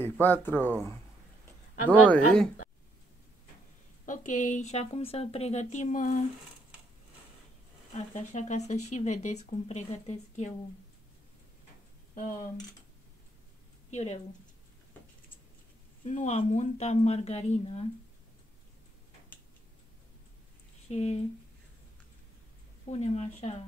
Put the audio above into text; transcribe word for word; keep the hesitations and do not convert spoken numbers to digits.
Patru, Am doi. Luat, am... Ok, și acum să pregătim uh, asta așa ca să și vedeți cum pregătesc eu uh, piureu. Nu am unt, am margarină și punem așa.